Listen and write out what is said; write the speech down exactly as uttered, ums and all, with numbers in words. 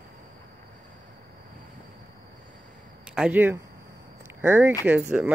I do. Hurry, 'cause it might.